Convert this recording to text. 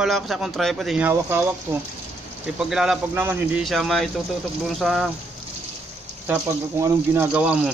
Wala kasi akong tripod, eh, hawak-hawak ko. Eh, pag ilalapag naman, hindi siya maitututok doon sa pag kung anong ginagawa mo.